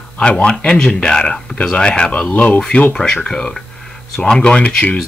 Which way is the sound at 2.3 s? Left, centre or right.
Left.